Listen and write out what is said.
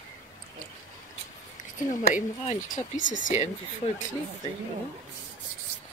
Ich gehe noch mal eben rein. Ich glaube, dies ist hier irgendwie voll klebrig, oder?